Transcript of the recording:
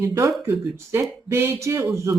4 kök 3 ise BC uzunluğu.